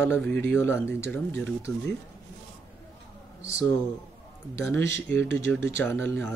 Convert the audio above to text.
వీడియోలు అందించడం జరుగుతుంది. So Dhanush A to Z ఛానల్ని.